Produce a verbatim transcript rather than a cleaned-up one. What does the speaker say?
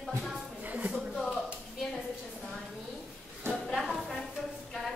patnáct minut, jsou to dvě mezipřestání. Praha, Frankfurt, Karachi.